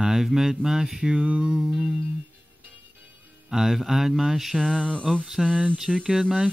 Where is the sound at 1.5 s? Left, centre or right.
Centre.